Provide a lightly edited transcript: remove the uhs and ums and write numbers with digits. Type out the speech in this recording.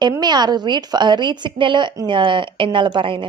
MAR read signal എന്നാണ് പറയുന്നത്.